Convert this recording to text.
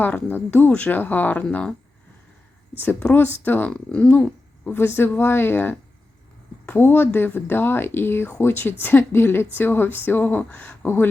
Гарно, дуже гарно. Це просто, ну, визиває подив, да, і хочеться біля цього всього гуляти.